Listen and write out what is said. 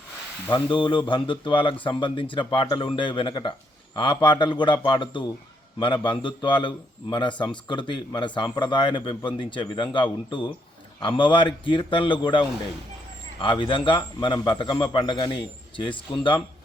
బంధువులు బంధుత్వాలకు సంబంధించిన పాటలు ఉండేవి వెనకట. ఆ పాటలు కూడా పాడుతూ మన బంధుత్వాలు, మన సంస్కృతి, మన సాంప్రదాయాన్ని పెంపొందించే విధంగా ఉంటూ అమ్మవారి కీర్తనలు కూడా ఉండేవి. ఆ విధంగా మనం బతుకమ్మ పండుగని చేసుకుందాం.